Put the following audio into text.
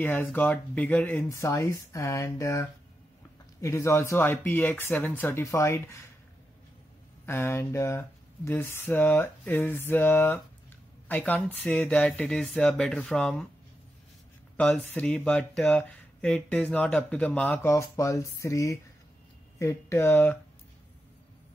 Has got bigger in size, and it is also IPX7 certified, and this is I can't say that it is better from Pulse 3, but it is not up to the mark of Pulse 3. It